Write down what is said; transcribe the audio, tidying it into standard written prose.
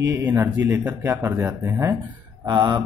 ये एनर्जी लेकर क्या कर जाते हैं,